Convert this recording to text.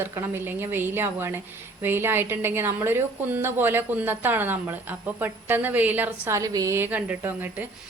തീർക്കണം, ഇല്ലെങ്കിൽ വെയിലാവുകയാണ്. വെയിലായിട്ടുണ്ടെങ്കിൽ നമ്മളൊരു കുന്ന് പോലെ കുന്നത്താണ് നമ്മൾ. അപ്പോൾ പെട്ടെന്ന് വെയിലറച്ചാൽ വേഗം ഉണ്ട് കേട്ടോ അങ്ങോട്ട്.